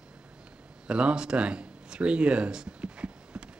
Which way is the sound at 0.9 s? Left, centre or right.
Right.